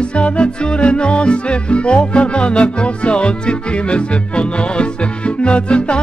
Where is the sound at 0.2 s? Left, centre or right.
Left.